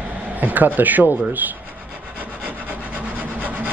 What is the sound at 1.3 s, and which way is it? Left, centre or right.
Rub, right.